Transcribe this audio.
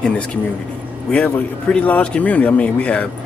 In this community. We have a pretty large community. I mean, we have